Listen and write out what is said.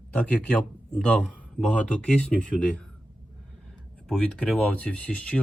Так як я дав багато кисню сюди, повідкривав ці всі щілини.